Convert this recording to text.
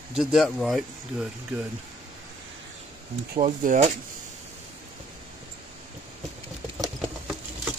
Did that right. Good, good. Unplug that.